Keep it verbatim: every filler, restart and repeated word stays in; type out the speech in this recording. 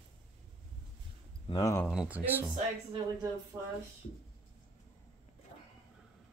No, I don't think so. Oops, I accidentally did a flash.